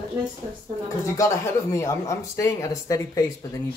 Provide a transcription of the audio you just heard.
Because you got ahead of me. I'm staying at a steady pace, but then you.